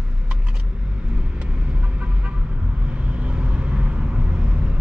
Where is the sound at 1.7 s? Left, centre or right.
Right.